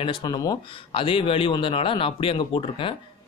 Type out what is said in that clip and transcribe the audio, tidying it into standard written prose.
Minus பண்ணமோ அதே value வந்தனால நான் அப்படியே அங்கே போட்டிருக்கேன்.